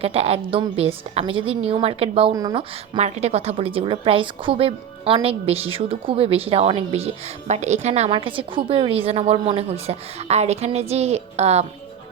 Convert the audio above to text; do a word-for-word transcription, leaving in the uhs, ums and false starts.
একদম বেস্ট। আমি যদি নিউ মার্কেট বা অন্যান্য মার্কেটে কথা বলি, যেগুলোর প্রাইস খুবই অনেক বেশি, শুধু খুবই বেশি না, অনেক বেশি, বাট এখানে আমার কাছে খুবই রিজনেবল মনে হয়েছে। আর এখানে যে।